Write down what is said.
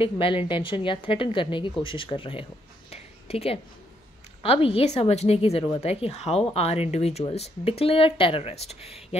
Mail intention या threaten करने की कोशिश कर रहे हो, ठीक है। अब ये समझने की ज़रूरत है कि how are individuals declare terrorist.